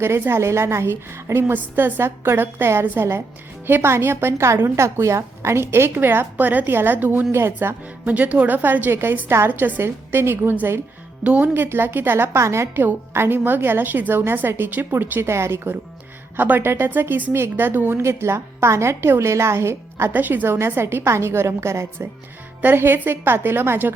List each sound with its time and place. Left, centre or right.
0.0 s a woman's voice: right
7.3 s a woman's voice: right
8.0 s a woman's voice: right
11.2 s a woman's voice: centre; by 12.8 s right
12.8 s a woman's voice: right
20.1 s a woman's voice: right